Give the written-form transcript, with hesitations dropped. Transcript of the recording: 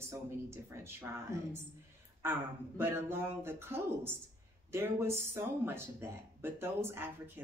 So many different tribes. But along the coast, there was so much of that. But those African